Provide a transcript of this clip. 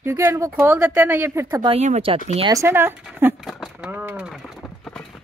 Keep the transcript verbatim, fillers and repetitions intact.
क्योंकि इनको खोल देते हैं ना, ये फिर तबाहियाँ मचाती हैं ऐसे ना। हाँ।